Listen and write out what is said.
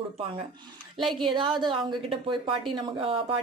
கொடுப்பாங்க. லைக் ஏதாவது அவங்க கிட்ட போய் பாட்டி நமக்கு பாட்டி.